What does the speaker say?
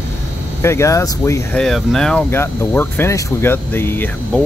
Okay guys, we have now got the work finished. We've got the